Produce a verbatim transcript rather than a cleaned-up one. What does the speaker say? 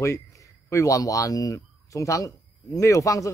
会会弯弯，通常没有放这个。